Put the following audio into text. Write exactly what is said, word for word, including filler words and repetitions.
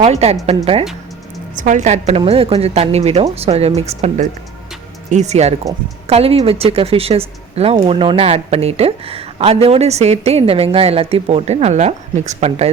Salt add பண்ணுறேன். Salt add பண்ணும்போது கொஞ்சம் தண்ணி விடும். ஸோ அதை மிக்ஸ் பண்ணுறதுக்கு ஈஸியாக இருக்கும். கழுவி வச்சுருக்க ஃபிஷ்ஷஸ் எல்லாம் ஒன்று ஒன்று ஆட் பண்ணிவிட்டு, அதோடு சேர்த்து இந்த வெங்காயம் எல்லாத்தையும் போட்டு நல்லா மிக்ஸ் பண்ணுறேன்.